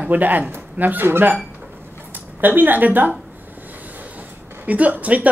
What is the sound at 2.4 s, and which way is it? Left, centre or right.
Speech, right.